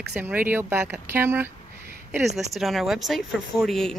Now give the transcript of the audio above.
XM radio, backup camera. It is listed on our website for